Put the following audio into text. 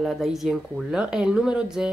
Da Easy and Cool, è il numero